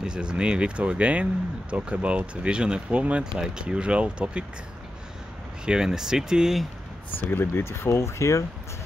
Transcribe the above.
This is me, Victor, again. Talk about vision improvement, like usual topic. Here in the city, it's really beautiful here.